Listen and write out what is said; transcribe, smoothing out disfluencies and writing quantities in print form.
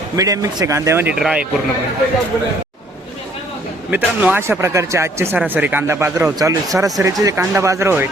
Medium mix आहे कांद्यामध्ये, dry आहे पूर्णपणे. मित्रांनो, अशा प्रकारचे आजचे सरासरी कांदा बाजारावर चालू आहे. सरासरीचे जे कांदा बाजारावर आहे.